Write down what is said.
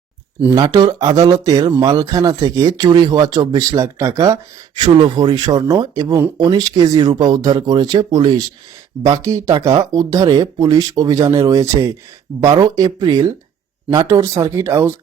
নাটোর আদালতের মালখানা থেকে চুরি হওয়া 24 লাখ টাকা, 16 ভরি স্বর্ণ এবং 19 কেজি রূপা উদ্ধার করেছে পুলিশ। বাকি টাকা উদ্ধারে পুলিশ অভিযানে রয়েছে। 12 April Natore circuit house.